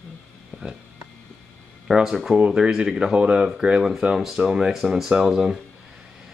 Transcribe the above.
But they're also cool. They're easy to get a hold of. Grayland Films still makes them and sells them.